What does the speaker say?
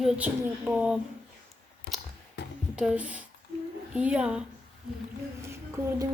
Odcinek, bo to jest ja. Kurde.